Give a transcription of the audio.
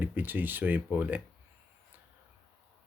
പഠിപ്പിച്ച ഈശോയെപ്പോലെ.